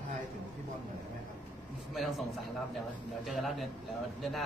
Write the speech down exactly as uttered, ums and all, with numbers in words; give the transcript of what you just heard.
ทายถึงพี่บอลหน่อยได้ไหมครับ ไม่ต้องส่งสารแล้วครับเดี๋ยวเดี๋ยวเจอกันแล้วเดือนแล้วเดือนหน้า